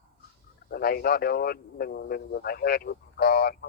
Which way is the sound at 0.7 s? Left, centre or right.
Left.